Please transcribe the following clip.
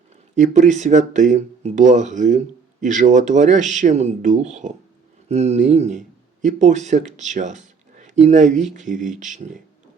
І Пресвятим, благим і животворящим Духом, нині і повсякчас, і навіки вічні.